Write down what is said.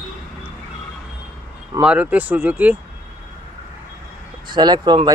Maruti Suzuki, select from.